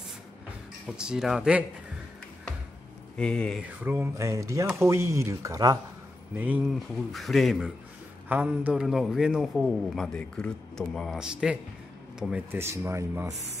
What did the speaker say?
こちらで、リアホイールからメインフレーム、ハンドルの上の方までぐるっと回して止めてしまいます。